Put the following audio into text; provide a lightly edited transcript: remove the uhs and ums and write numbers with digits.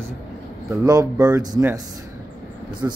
The Lovebird's Nest. This is